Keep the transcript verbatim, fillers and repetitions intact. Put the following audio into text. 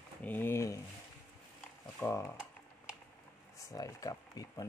นี่ แล้วก็ ใส่กับปิดเหมือน